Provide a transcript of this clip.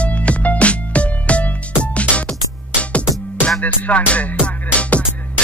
Clan de sangre.